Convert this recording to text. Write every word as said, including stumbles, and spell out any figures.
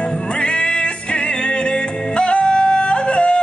Risking it all.